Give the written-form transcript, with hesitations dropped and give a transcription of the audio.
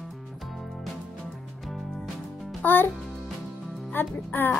और अब।